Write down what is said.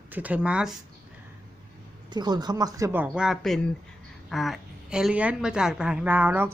ทิไทมัส ที่คนเขามักจะบอกว่าเป็น เอเลียนมาจากต่างดาวแล้ว